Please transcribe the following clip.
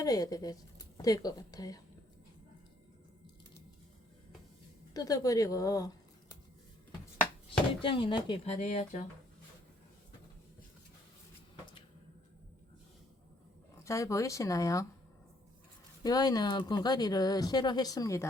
버려야 될 것 같아요. 뜯어버리고 실장이 나길 바래야죠. 잘 보이시나요? 이 아이는 분갈이를 새로 했습니다.